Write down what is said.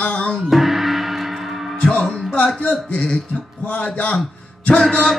정바적의 적화장 철거.